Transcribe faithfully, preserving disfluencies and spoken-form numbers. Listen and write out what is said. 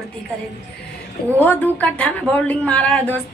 करेगी। वो दो कट्ठा में बोल्डिंग मारा है दोस्त।